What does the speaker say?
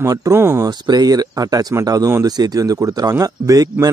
மற்றும் sprayer attachment அதுவும் வந்து சேர்த்து வந்து கொடுத்துறாங்க. வேக்மேன்.